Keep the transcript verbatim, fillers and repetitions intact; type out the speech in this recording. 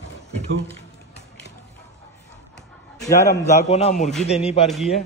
मिठू यार, हमजा को ना मुर्गी देनी पड़ गई है।